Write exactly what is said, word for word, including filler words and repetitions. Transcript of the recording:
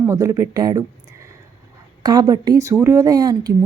మొదలుపెట్టాడు. కాబట్టి సూర్యోదయానికి.